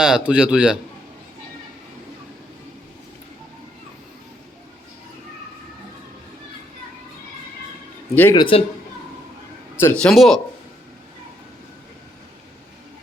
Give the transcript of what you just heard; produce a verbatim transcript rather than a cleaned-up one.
हा, तुझ्या तुझ्या ये इकडे, चल चल शंभू.